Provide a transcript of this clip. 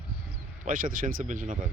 20 tysięcy będzie na pewno.